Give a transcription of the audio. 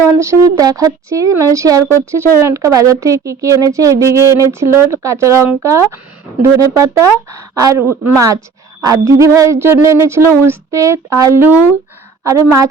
তোমাদের সাথে দেখাচ্ছি, মানে শেয়ার করছি ছোটনাটকা বাজার থেকে কী কী এনেছে। এদিকে এনেছিল কাঁচা লঙ্কা, ধনে পাতা আর মাছ। আর দিদিভাইয়ের জন্য এনেছিল উস্তে, আলু আর মাছ।